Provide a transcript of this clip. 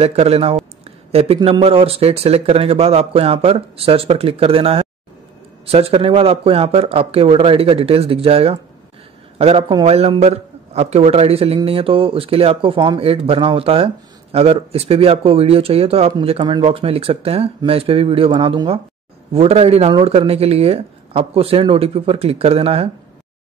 कर लेना हो। एपिक नंबर और स्टेट सेलेक्ट करने के बाद आपको यहाँ पर सर्च पर क्लिक कर देना है। सर्च करने के बाद आपको यहाँ पर आपके वोटर आईडी का डिटेल्स दिख जाएगा। अगर आपका मोबाइल नंबर आपके वोटर आईडी से लिंक नहीं है तो उसके लिए आपको फॉर्म 8 भरना होता है। अगर इस पर भी आपको वीडियो चाहिए तो आप मुझे कमेंट बॉक्स में लिख सकते हैं, मैं इस पर भी वीडियो बना दूंगा। Voter ID download करने के लिए आपको सेंड OTP पर क्लिक कर देना है।